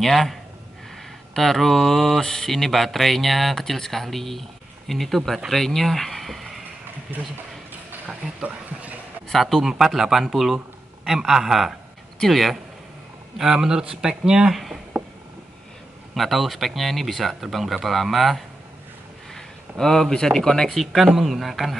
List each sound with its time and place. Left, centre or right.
0.0 s speech: centre
8.4 s a sound: right
9.3 s speech: centre
13.4 s speech: centre
14.5 s speech: centre
16.2 s speech: centre
19.8 s speech: centre
20.7 s speech: centre